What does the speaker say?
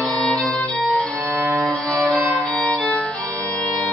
(no speech)